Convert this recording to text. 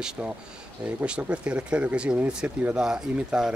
questo quartiere e credo che sia un'iniziativa da imitare.